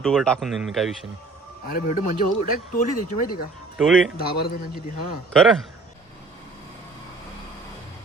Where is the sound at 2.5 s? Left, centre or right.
Left.